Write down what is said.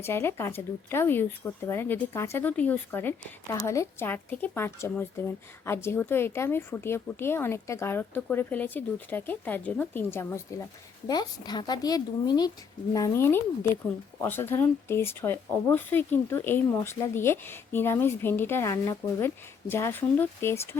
চাইলে কাঁচা দুধটাও ইউজ করতে পারেন। যদি কাঁচা দুধ ইউজ করেন তাহলে 4 থেকে 5 চামচ দেবেন। আর যেহেতু এটা আমি ফুটিয়ে ফুটিয়ে অনেকটা গাঢ়ত্ব করে ফেলেছি দুধটাকে, তার জন্য 3 চামচ দিলাম। ব্যাস, ঢাকা দিয়ে 2 মিনিট নামিয়ে নিন। দেখুন অসাধারণ টেস্ট হয়। অবশ্যই কিন্তু এই মশলা দিয়ে নিরামিষ ভেন্ডিটা রান্না করবেন, যা সুন্দর টেস্ট হয়।